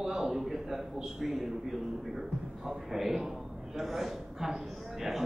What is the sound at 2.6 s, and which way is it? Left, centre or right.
A man's voice, centre.